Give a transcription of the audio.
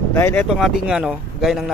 Dahil ito ang ating ano, gaya ng